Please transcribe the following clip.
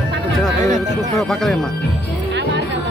పక్కలేమ్మా.